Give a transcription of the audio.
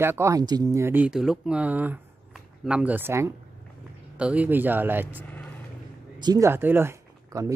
Đã có hành trình đi từ lúc 5 giờ sáng tới bây giờ là 9 giờ tới nơi. Còn bây